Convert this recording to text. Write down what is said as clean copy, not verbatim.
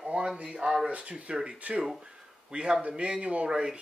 On the RS-232, we have the manual right